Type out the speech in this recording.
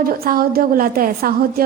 సహోద్యోగులతే.